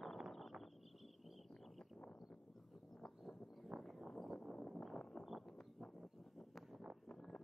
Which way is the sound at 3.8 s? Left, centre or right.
Centre.